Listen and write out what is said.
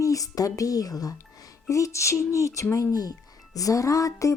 Міста бігла. Відчиніть мені, заради.